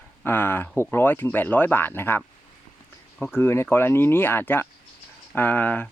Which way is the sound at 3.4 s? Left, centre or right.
Left.